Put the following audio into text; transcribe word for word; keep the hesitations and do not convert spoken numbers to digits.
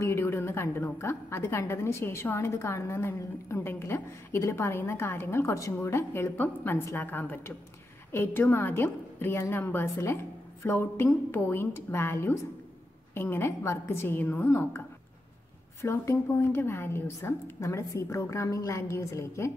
Video കൂടി ഒന്ന് കണ്ടു നോക്കുക. അത് കണ്ടതിന് ശേഷമാണ് ഇത് കാണുന്നതെന്നുണ്ടെങ്കിൽ ഇതിൽ പറയുന്ന കാര്യങ്ങൾ കുറച്ചും കൂടെ എളുപ്പം മനസ്സിലാക്കാൻ പറ്റും. ഏറ്റവും ആദ്യം റിയൽ നമ്പേഴ്സിലെ floating point values എങ്ങനെ വർക്ക് ചെയ്യുന്നു എന്ന് നോക്കാം. Floating point values നമ്മുടെ സി പ്രോഗ്രാമിംഗ് ലാംഗ്വേജിലേക്ക്.